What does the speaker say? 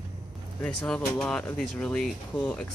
And I still have a lot of these really cool